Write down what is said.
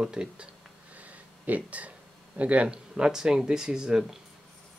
Rotate it. Again, not saying this is a